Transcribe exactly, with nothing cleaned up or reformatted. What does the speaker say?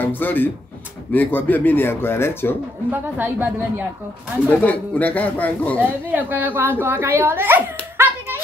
I'm sorry. Nikwambia mimi ni uncle ya Recho. Mpaka saa hii bado wewe ni yako. Mbele unakaa kwa uncle. Eh, mimi nakuwa kwa anko Kayole.